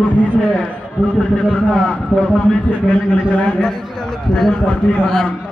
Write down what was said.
ठीक है, दूसरे चक्कर का चौथा मैच खेलने के लिए चलाएंगे सेजल पर्ची बनाम।